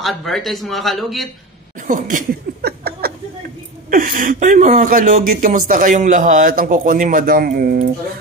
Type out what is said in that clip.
Advertise mga kalugit. Okay. Ay mga kalugit, kamusta kayong lahat? Ang kuko ni Madam, oh.